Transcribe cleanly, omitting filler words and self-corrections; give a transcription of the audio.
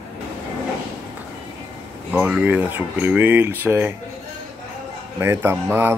No olviden suscribirse, metan mano.